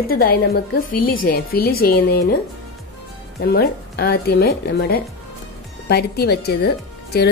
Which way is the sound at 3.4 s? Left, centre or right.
Left.